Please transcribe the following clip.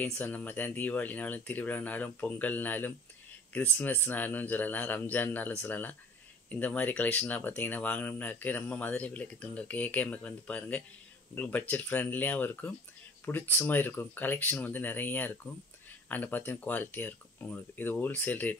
சொன்ன மாதிரி தான் தீபாவளினாலும் திருவிழானாலும் பொங்கல்னாலும் கிறிஸ்மஸ்னாலும் சொல்லலாம், ரம்ஜான்னாலும் சொல்லலாம். இந்த மாதிரி கலெக்ஷன்லாம் பார்த்தீங்கன்னா வாங்கினோம்னாக்கு நம்ம மதுரை விளக்கு தூணில் இருக்க ஏகேஎம்க்கு வந்து பாருங்கள். உங்களுக்கு பட்ஜெட் ஃப்ரெண்ட்லியாகவும் இருக்கும், பிடிச்ச மாதிரி இருக்கும். கலெக்ஷன் வந்து நிறையா இருக்கும். அண்ட் பார்த்தீங்கன்னா குவாலிட்டியாக இருக்கும் உங்களுக்கு. இது ஹோல்சேல் ரேட்.